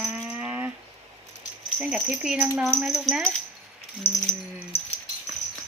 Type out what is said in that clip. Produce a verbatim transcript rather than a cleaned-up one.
เล่นกับพี่ๆน้องๆนะลูกนะ อืม